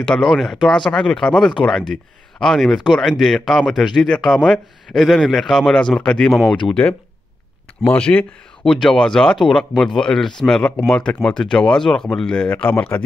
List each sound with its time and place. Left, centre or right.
0.0 s speech: centre
8.6 s speech: centre
12.4 s speech: centre